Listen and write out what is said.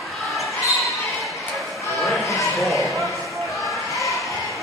Rams ball.